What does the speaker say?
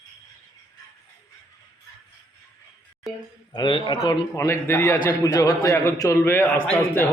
এখন অনেক দেরি আছে পুজো হতে, এখন চলবে আস্তে আস্তে।